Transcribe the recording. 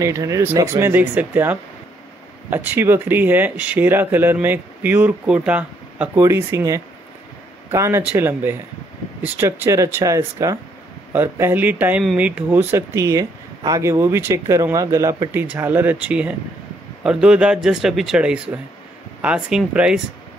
800। Next में देख सकते हैं आप, अच्छी बकरी है, शेरा कलर में, प्योर कोटा अकोड़ी सिंह है, कान अच्छे लंबे हैं, स्ट्रक्चर अच्छा है इसका और पहली टाइम मीट हो सकती है, आगे वो भी चेक करूँगा। गला पट्टी झालर अच्छी है और दो दांत जस्ट अभी चढ़ाई सो है। Asking price.